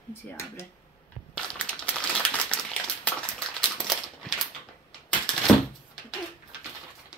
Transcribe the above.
Non si apre.